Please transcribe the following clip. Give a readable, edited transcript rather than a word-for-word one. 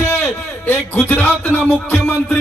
એ ગુજરાતના મુખ્યમંત્રી.